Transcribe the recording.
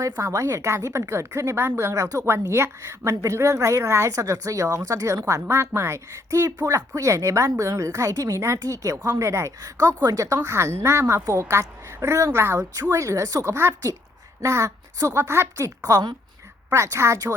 ให้ฟังว่าเหตุการณ์ที่มันเกิดขึ้นในบ้านเมืองเราทุกวันนี้ มันเป็นเรื่องร้ายๆสยดสยองสะเทือนขวัญมากมาย ที่ผู้หลักผู้ใหญ่ในบ้านเมืองหรือใครที่มีหน้าที่เกี่ยวข้องใดๆ ก็ควรจะต้องหันหน้ามาโฟกัส เรื่องราวช่วยเหลือสุขภาพจิตนะคะสุขภาพจิตของ ประชาชน